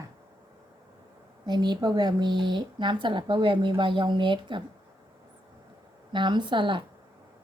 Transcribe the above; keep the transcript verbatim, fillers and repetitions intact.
ในนี้ป้าแววมีน้ำสลัดป้าแววมีมายองเนสกับ น้ำสลัด